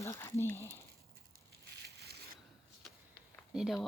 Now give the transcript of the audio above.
แล้วค่ะนี่ นี่เดี๋ยว